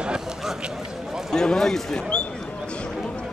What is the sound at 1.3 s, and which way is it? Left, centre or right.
Speech, centre.